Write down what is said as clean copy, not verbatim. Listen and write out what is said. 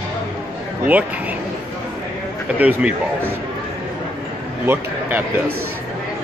Look at those meatballs. Look at this.